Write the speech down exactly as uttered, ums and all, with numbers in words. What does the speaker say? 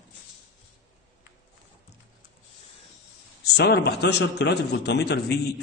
السؤال أربعتاشر، قراءة الفولتميتر V.